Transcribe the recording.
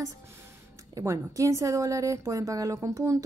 Bueno, 15 dólares, pueden pagarlo con puntos.